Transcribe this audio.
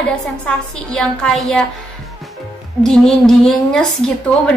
Ada sensasi yang kayak dingin-dinginnya gitu.